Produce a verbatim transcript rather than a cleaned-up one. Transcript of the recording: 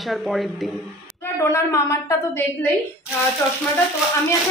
আসার পরের দিন। ডোনার মামারটা তো দেখলেই চশমাটা, তো আমি এখন।